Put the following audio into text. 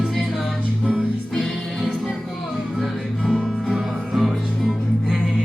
Дзвіночку, пісня. Ночку.